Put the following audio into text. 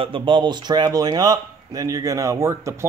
The bubbles traveling up, then you're going to work the